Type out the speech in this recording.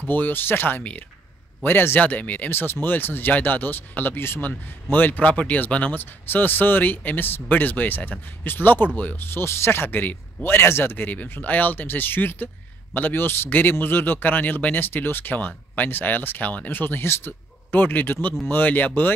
بوے اوس سٮ۪ٹھاہ أمیٖر، واریاہ زیادٕ أمیٖر۔ أمِس ٲس مٲلۍ سٕنٛز جایداد ٲس، مطلب یُس یِمن مٲلۍ پراپرٹی ٲس بنٲومٕژ، سۄ ٲس سٲرٕے أمِس بٔڑِس بٲیِس اَتھٮ۪ن۔ یُس لۄکُٹ بوے اوس، سُہ اوس سٮ۪ٹھاہ غریٖب، واریاہ زیادٕ غریٖب۔ أمۍ سُنٛد عیال تہٕ أمِس ٲسۍ شُرۍ تہٕ، مطلب یہِ اوس غریٖب مٔزوٗرۍ دۄہ کران، ییٚلہِ بَنٮ۪س تیٚلہِ اوس کھٮ۪وان، پنٛنِس عیالَس کھٮ۪وان۔ أمِس اوس نہٕ حِصہٕ تہِ ٹوٹلی دیُتمُت مٲلۍ یا بٲے۔